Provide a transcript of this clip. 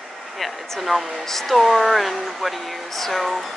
Yeah, it's a normal store, and what do you so.